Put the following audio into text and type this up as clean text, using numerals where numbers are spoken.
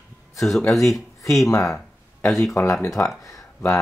Sử dụng LG khi mà LG còn làm điện thoại. Và.